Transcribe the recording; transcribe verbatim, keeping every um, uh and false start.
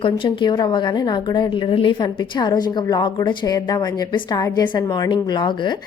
కొంచెం క్యూర్ అవ్వగానే నాకు కూడా రిలీఫ్ అనిపించి ఆ రోజు ఇంకా వ్లాగ్ కూడా చేద్దాం అని చెప్పి స్టార్ట్ చేశాను మార్నింగ్ వ్లాగ్.